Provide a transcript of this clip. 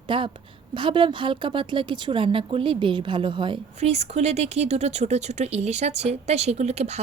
তাপ, ভাবলাম হালকা পাতলা কিছু রান্না করলেই বেশ ভালো হয়। ফ্রিজ খুলে দেখি দুটো ছোট ছোট ইলিশ আছে, তাই সেগুলোকে ভালো।